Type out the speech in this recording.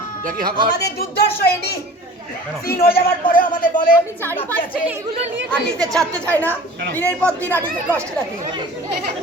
আমাদের দুর্ধর্ষ এডি সিন হয়ে যাওয়ার পরেও আমাদের বলে আর্টিস্টদের ছাড়তে চায় না, দিনের পর দিন আর্টিস্টদের কষ্ট রাখে।